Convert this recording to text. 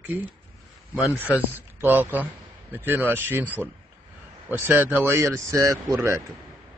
منفذ طاقة 220 فولت، وسائد هوائية للسائق والراكب.